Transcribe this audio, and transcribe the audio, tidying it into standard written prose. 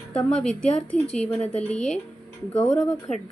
ತಮ್ಮ ವಿದ್ಯಾರ್ಥಿ ಜೀವನದಲ್ಲಿಯೇ ಗೌರವ ಖಡ್ಗ.